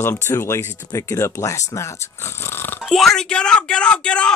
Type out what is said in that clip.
I'm too lazy to pick it up last night. Warty, get up, get up, get up!